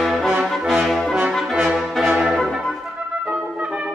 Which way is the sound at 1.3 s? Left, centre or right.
Centre.